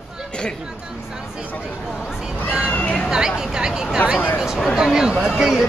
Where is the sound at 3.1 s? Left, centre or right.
Centre.